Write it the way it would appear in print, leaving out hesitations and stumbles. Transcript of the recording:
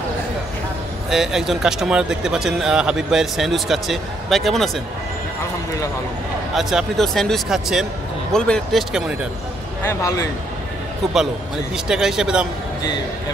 একজন কাস্টমার দেখতে পাচ্ছেন হাবিব ভাইয়ের স্যান্ডউইচ খাচ্ছে। ভাই কেমন আছেন? আলহামদুলিল্লাহ ভালো। আচ্ছা, আপনি তো স্যান্ডউইচ খাচ্ছেন, বলবেন টেস্ট কেমন এটার? হ্যাঁ ভালোই, খুব ভালো। মানে 20 টাকা হিসেবে দাম। জি।